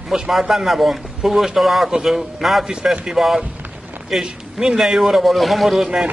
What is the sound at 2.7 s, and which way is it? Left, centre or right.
A man's voice, centre.